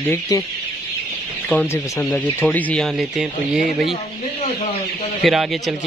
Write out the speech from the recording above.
देखते हैं कौन सी पसंद आती है, थोड़ी सी यहाँ लेते हैं। तो ये भाई फिर आगे चल के।